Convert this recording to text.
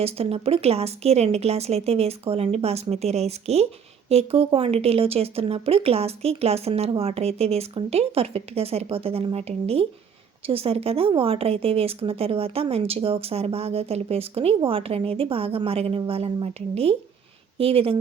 చేస్తున్నప్పుడు గ్లాస్కి 2 గ్లాసులు అయితే వేసుకోవాలండి బాస్మతి రైస్కి. ఎక్కువ క్వాంటిటీలో చేస్తున్నప్పుడు గ్లాస్కి గ్లాసున్నర వాటర్ అయితే వేసుకుంటే పర్ఫెక్ట్గా సరిపోతుంది అనమాట అండి. చూసారు కదా, వాటర్ అయితే వేసుకున్న తర్వాత మంచిగా ఒకసారి బాగా కలిపేసుకుని వాటర్ అనేది బాగా మరగనివ్వాలన్నమాట అండి. ఈ విధంగా.